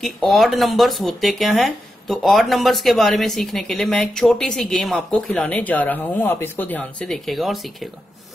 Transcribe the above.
कि odd numbers होते क्या हैं। तो ऑड नंबर्स के बारे में सीखने के लिए मैं एक छोटी सी गेम आपको खिलाने जा रहा हूं, आप इसको ध्यान से देखेगा और सीखेगा।